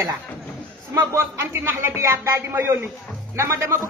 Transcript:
La suma boos anti nax la di yaab daal di ma yónni na ma dama bëgg.